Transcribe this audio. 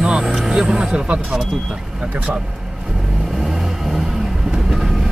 No, io prima ce l'ho fatta farla tutta, anche Fabio.